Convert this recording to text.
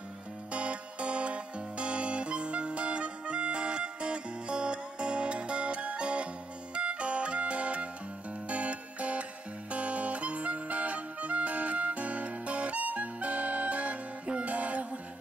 Yêu là đâu.